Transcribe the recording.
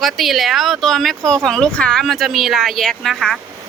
ปกติแล้วตัวแมคโครของลูกค้ามันจะมีลายแยกนะคะ